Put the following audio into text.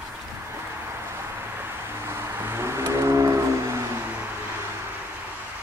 (no speech)